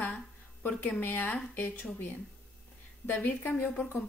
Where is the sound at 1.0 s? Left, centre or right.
Left.